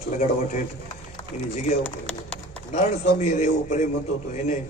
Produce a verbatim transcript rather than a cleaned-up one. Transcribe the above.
લગાડવા ઠેઠ એની જગ્યા ઉપર ગયો. નારાયણ સ્વામી એવો પ્રેમ હતો તો એને.